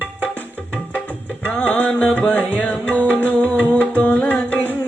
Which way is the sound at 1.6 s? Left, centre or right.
Left.